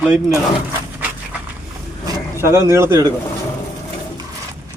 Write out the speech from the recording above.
പ്ലേറ്റിന്റെ ശകലം നീളത്തിൽ എടുക്കണം.